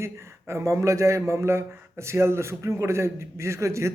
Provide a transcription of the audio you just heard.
মামলা যায়, মামলা শিয়ালদা সুপ্রিম কোর্টে যায়, বিশেষ করে যেহেতু।